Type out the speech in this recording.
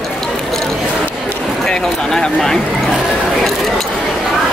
Okay, hold on, I have mine.